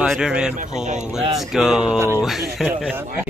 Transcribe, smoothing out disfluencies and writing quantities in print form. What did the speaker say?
Spider-Man pole, let's go.